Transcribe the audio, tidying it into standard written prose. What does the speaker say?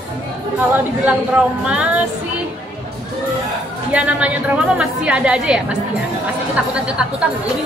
Kalau dibilang trauma sih, ya namanya trauma mah masih ada aja ya pasti ya. Pasti ketakutan-ketakutan lebih.